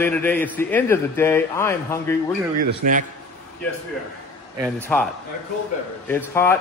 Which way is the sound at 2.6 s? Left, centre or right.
Right.